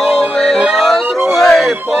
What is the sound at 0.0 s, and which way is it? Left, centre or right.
Music, centre.